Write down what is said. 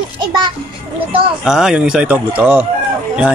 Iba, Bluto. Ah, yung isa ito, Bluto. Yan.